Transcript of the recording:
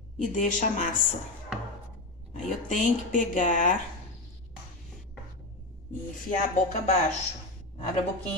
E deixa a massa. Aí eu tenho que pegar e enfiar a boca abaixo. Abre a boquinha.